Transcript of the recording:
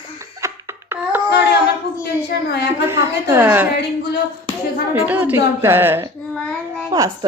আরে আমার খুব টেনশন হয়, একা থাকে তো, শেয়ারিং গুলো শেখানোটা খুব এটা ঠিক। দরকার। হ্যাঁ, আস্তে।